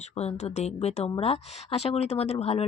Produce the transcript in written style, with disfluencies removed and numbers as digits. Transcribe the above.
পর্যন্ত দেখবে তোমরা, আশা করি তোমাদের ভালো।